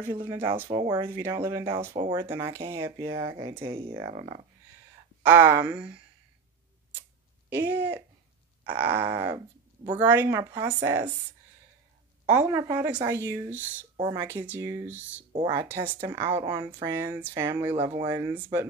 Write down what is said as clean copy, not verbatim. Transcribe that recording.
If you live in Dallas Fort Worth. If you don't live in Dallas Fort Worth, then I can't help you. I can't tell you. I don't know. Regarding my process, all of my products I use or my kids use, or I test them out on friends, family, loved ones, but